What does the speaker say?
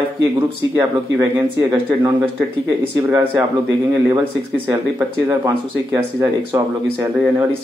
की group C की आप लोग की वैकेंसी है, gazetted non gazetted, ठीक है। इसी प्रकार से आप लोग देखेंगे लेवल 6 की सैलरी 25,500 से 81,100 आप लोग की सैलरी रहने वाली।